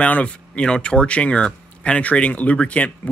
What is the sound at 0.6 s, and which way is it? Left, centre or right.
Speech, centre.